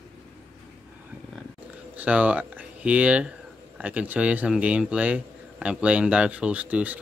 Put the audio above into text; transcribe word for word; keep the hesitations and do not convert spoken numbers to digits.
So here I can show you some gameplay. I'm playing Dark Souls two.